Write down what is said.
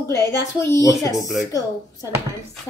Glue, that's what you use at school sometimes.